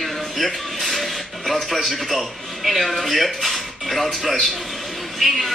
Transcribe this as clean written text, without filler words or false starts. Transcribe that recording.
Yep. Raad de prijs die ik betaal. €1. Yep. Raad de prijs.